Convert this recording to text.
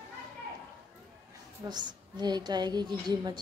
बस यही कहेगी कि जी मत।